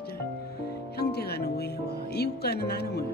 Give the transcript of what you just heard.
형제간의 우애와 이웃간의 나눔을.